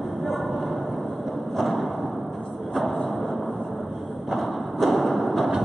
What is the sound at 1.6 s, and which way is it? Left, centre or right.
Thump, centre.